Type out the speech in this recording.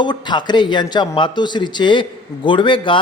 ठाकरे यांच्या मातोश्रीचे गोडवे गाल.